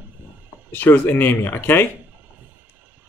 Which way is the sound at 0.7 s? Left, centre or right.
Left.